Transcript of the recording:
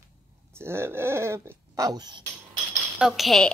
Pause. Okay.